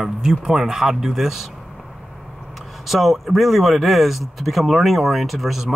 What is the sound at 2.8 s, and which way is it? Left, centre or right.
Speech, centre.